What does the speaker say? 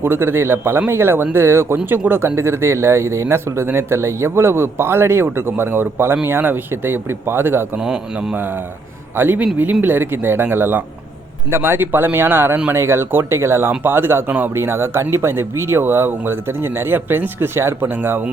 கொடுக்குறதே இல்லை. பழமைகளை வந்து கொஞ்சம் கூட கண்டுக்கிறதே இல்லை. இதை என்ன சொல்கிறதுனே தெரில. எவ்வளவு பாலடைய விட்டுருக்கோம் பாருங்கள். ஒரு பழமையான விஷயத்தை எப்படி பாதுகாக்கணும். நம்ம அழிவின் விளிம்பில் இருக்குது இந்த இடங்களெல்லாம். இந்த மாதிரி பழமையான அரண்மனைகள், கோட்டைகள் எல்லாம் பாதுகாக்கணும் அப்படின்னாக்கா கண்டிப்பாக இந்த வீடியோவை உங்களுக்கு தெரிஞ்ச நிறைய ஃப்ரெண்ட்ஸ்க்கு ஷேர் பண்ணுங்கள்.